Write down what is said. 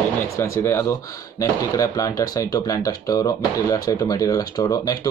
Expense ಇದೆ ಅದು. Next ಈ ಕಡೆ planted site, planted store, material site, material store. Next.